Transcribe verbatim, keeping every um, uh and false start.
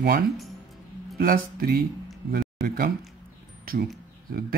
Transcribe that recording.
one plus three will become two. So